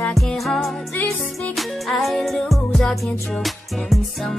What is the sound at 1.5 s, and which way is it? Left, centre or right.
Zing, centre.